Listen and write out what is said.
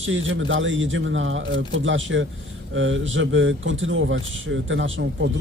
Jedziemy dalej, jedziemy na Podlasie, żeby kontynuować tę naszą podróż.